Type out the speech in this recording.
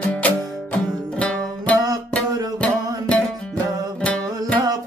الله ما قربان لب و لب.